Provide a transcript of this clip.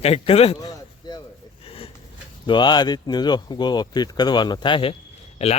કંઈક કરે. તો આ રીતનું જો ગોળો ફિટ કરવાનો થાય છે. એટલે.